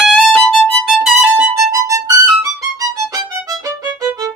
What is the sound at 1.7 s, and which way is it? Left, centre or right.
Music, right.